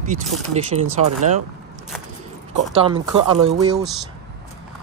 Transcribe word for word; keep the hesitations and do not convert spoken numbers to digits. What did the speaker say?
Beautiful condition inside and out. Got diamond cut alloy wheels.